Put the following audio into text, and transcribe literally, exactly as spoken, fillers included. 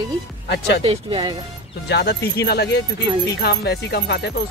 अच्छा, टेस्ट भी आएगा। तो ज़्यादा तीखी ना लगे क्योंकि हाँ तीखा हम वैसे ही कम खाते हैं तो।